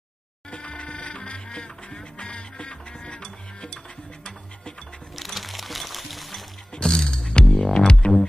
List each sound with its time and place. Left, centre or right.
0.5 s music: left
5.1 s music: centre
6.8 s music: centre